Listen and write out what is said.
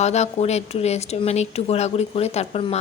খাওয়া দাওয়া করে একটু রেস্ট, মানে একটু ঘোরাঘুরি করে তারপর মা।